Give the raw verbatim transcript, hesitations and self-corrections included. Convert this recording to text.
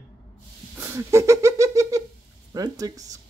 Frantic.